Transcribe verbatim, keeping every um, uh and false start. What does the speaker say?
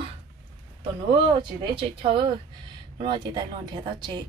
Tụi nó chỉ để chơi chơi nó chỉ tại lon thì tao chế.